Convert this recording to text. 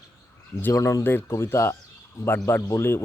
জীবনানন্দের কবিতা বারবার বলে।